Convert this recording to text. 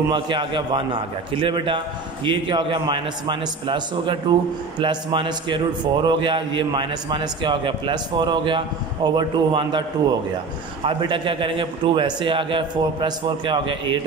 क्या आ गया 1 आ गया। क्लियर बेटा? ये क्या हो गया, minus minus plus हो गया 2, plus minus square root 4 हो गया, ये माइनस माइनस क्या हो गया प्लस 4 हो गया, ओवर 2 1 दा 2 हो गया। अब बेटा क्या करेंगे, 2 वैसे आ गया, 4 प्लस 4 क्या हो गया 8।